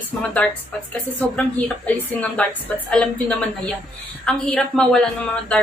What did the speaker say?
Mga dark spots kasi sobrang hirap alisin ng dark spots. Alam niyo naman na yan. Ang hirap mawala ng mga dark